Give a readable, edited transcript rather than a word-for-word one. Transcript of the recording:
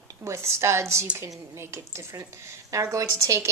With studs, you can make it different. Now we're going to take